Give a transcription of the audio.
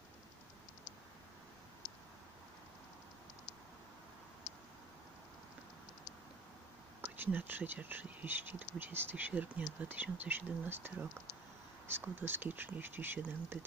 Godzina 3:30, 20 sierpnia 2017 rok, Skłodowskiej 37, Bydgoszcz.